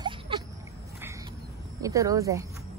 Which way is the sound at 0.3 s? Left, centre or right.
Centre.